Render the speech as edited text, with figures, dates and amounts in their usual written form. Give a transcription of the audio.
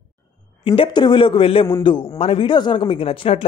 in depth రివ్యూలోకి వెళ్లే ముందు మన వీడియోస్ కనుక మీకు నచ్చినట్లయితే